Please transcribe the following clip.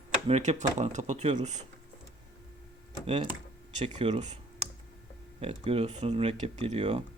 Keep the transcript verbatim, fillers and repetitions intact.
Mürekkep kapağını kapatıyoruz ve çekiyoruz. Evet, görüyorsunuz mürekkep geliyor.